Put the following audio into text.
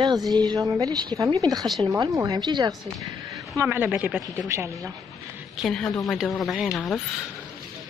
Jersey، genre ما باليش كيف ما يدخلش الماء. المهم شي jersey، والله ما على بالي بنات، ما ديروش عليا. كاين هادو ما يديروا 40,000.